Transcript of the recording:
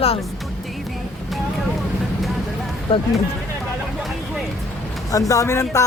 Lang. Ang dami ng tao.